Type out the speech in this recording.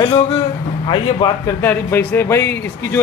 भाई लोग आइए बात करते हैं आरिफ भाई से। भाई इसकी जो